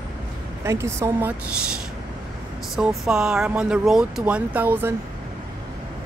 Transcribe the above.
Thank you so much. So far, I'm on the road to 1,000.